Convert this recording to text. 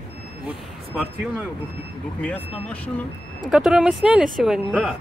Вот спортивную двухместную машину. Которую мы сняли сегодня? Да.